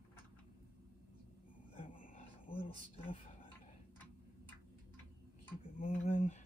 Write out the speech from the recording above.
That one's a little stiff, but keep it moving.